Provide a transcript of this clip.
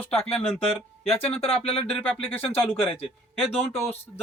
टाकल्यानंतर याच्यानंतर आपल्याला ड्रिप ॲप्लिकेशन चालू करायचे. हे दोन डोस.